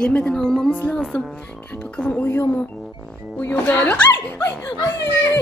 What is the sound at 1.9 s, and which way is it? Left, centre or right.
Speech, centre.